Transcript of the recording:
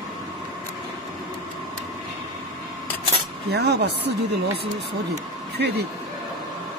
然后把四周的螺丝锁紧，确定。